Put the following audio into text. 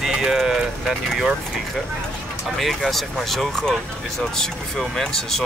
Die naar New York vliegen. Amerika is zeg maar zo groot, is dat superveel mensen, zoals